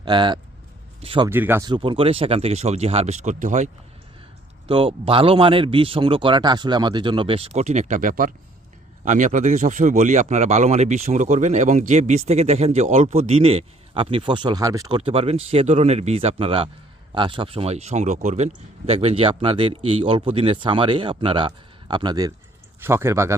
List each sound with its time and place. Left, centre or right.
0.0 s speech: centre
1.3 s speech: centre; by 3.7 s right
4.7 s speech: right